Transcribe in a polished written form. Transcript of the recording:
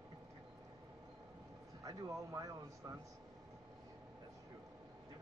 I do all my own stunts. That's true.